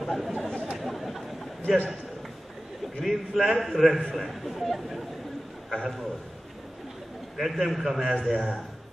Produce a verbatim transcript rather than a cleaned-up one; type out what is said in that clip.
Just green flag, red flag. I have no worry. Let them come as they are.